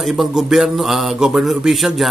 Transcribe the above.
Ibang gobyerno, government official dyan.